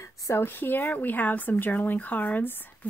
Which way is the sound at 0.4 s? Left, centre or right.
Left.